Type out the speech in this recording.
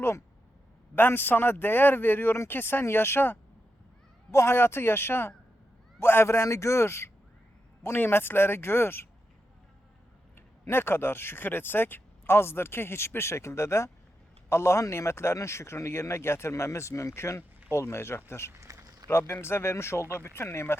Ben sana değer veriyorum ki sen yaşa. Bu hayatı yaşa. Bu evreni gör. Bu nimetleri gör. Ne kadar şükür etsek azdır ki hiçbir şekilde de Allah'ın nimetlerinin şükrünü yerine getirmemiz mümkün olmayacaktır. Rabbimize vermiş olduğu bütün nimetler.